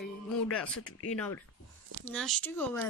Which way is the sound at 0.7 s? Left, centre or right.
Left.